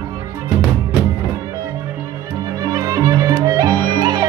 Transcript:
(no speech)